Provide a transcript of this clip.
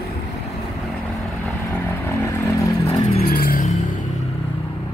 (no speech)